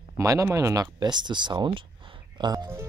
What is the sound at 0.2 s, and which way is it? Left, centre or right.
Speech, right.